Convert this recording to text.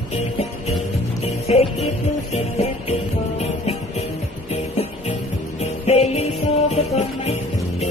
Shake it loose and let it fall. Playing soccer on my.